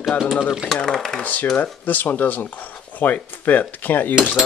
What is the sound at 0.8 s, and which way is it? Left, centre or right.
Speech, centre.